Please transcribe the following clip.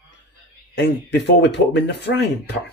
And before we put them in the frying pan.